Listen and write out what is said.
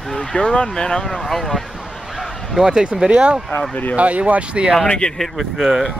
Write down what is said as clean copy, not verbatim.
Go run, man. I'll watch. You want to take some video? I'll video. You watch the. I'm going to get hit with the.